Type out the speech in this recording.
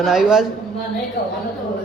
બનાવ્યું આજ?